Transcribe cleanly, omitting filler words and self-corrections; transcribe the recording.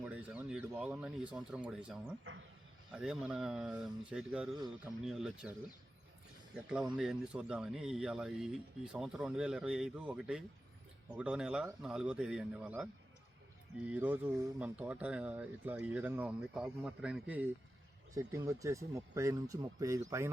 కూడా వేసాము. నీడు బాగుందని ఈ సంవత్సరం కూడా వేసాము. అదే మన సేటు గారు కంపెనీ వాళ్ళు వచ్చారు, ఎట్లా ఉంది ఏంది చూద్దామని. ఇవాళ ఈ సంవత్సరం 2025 1వ నెల 4వ తేదీ అండి. ఇవాళ ఈరోజు మన తోట ఇట్లా ఈ విధంగా ఉంది. కాపు మాత్రానికి సెట్టింగ్ వచ్చేసి 30 నుంచి 35 పైన.